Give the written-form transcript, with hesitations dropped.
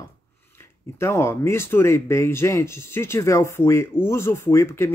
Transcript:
Então, ó, misturei bem. Gente, se tiver o fouet, usa o fouet, porque